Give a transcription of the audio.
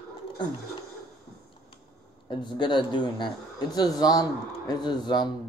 It's good at doing that. It's a zombie. It's a zombie.